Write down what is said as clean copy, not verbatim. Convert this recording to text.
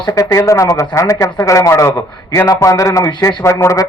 ಅವಶ್ಯಕತೆ ಇಲ್ಲ ನಮಗ, ಸಣ್ಣ ಕೆಲಸಗಳೇ ಮಾಡೋದು. ಏನಪ್ಪಾ ಅಂದ್ರೆ ನಾವು ವಿಶೇಷವಾಗಿ ನೋಡ್ಬೇಕು.